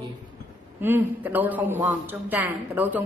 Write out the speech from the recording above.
កដោធំហ្មងចាកដោចុង។